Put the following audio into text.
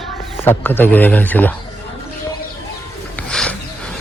ಸಖತ್ತಾಗಿದೆ ಗಾಯ್ಸ್ ಇದು.